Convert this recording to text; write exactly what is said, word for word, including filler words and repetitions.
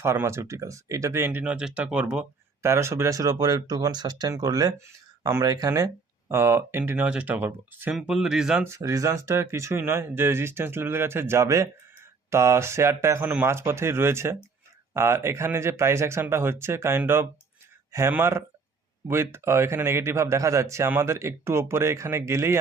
Pharmaceuticals, এটাতে entry নেওয়ার চেষ্টা করব। তেরোশো বিরাশির ওপরে একটুক্ষণ সাস্টেন করলে আমরা এখানে এন্ট্রি নেওয়ার চেষ্টা করব। সিম্পল রিজনস, রিজনসটা কিছুই নয় যে রেজিস্ট্যান্স লেভেলের কাছে যাবে, তা শেয়ারটা এখন মাঝপথেই রয়েছে। আর এখানে যে প্রাইস অ্যাকশানটা হচ্ছে kind of hammer with এখানে নেগেটিভ ভাব দেখা যাচ্ছে। আমাদের একটু ওপরে এখানে গেলেই।